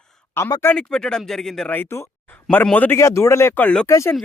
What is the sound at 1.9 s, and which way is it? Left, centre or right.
Speech, left.